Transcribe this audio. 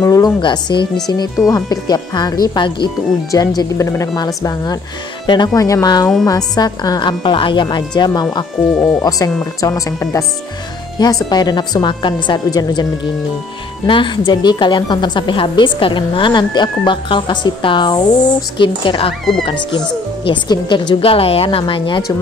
Melulu nggak sih? Di sini tuh hampir tiap hari pagi itu hujan, jadi benar-benar males banget. Dan aku hanya mau masak ampela ayam aja, mau aku oseng mercon, oseng pedas ya, supaya ada nafsu makan di saat hujan-hujan begini. Nah, jadi kalian tonton sampai habis karena nanti aku bakal kasih tahu skincare aku, bukan skin ya, skincare juga lah ya namanya, cuma.